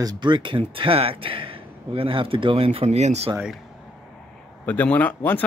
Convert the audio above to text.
This brick intact. We're gonna have to go in from the inside. But then once